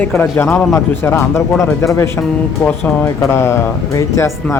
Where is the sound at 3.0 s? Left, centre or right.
Left.